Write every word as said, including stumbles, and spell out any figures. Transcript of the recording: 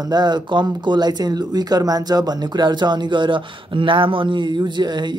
कमकोलाई चाहिँ विकर मान्छ भन्ने कुराहरू छ। अनि गएर नाम अनि युज।